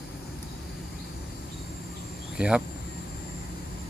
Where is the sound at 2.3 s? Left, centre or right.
Centre.